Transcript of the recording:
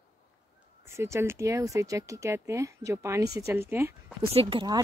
से चलती है उसे चक्की कहते हैं, जो पानी से चलते हैं उसे घराट।